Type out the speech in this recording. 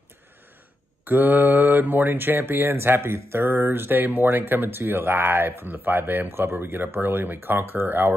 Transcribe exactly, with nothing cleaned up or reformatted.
Good morning, champions. Happy Thursday morning, coming to you live from the five A M Club, where we get up early and we conquer our